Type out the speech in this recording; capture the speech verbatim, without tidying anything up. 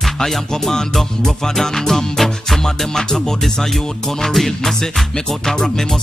I am commando, rougher than Rambo. Some of them a talk about this a youth kono real. Must say, make out a rock, me must.